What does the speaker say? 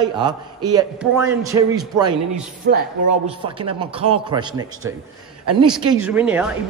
Later, he ate Brian Terry's brain in his flat where I was fucking had my car crash next to. And this geezer in here, he